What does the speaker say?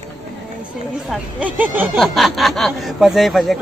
ꯏꯁꯩꯒꯤ ꯁꯛꯀꯦ꯫ ꯐꯖꯩ, ꯐꯖꯩ꯫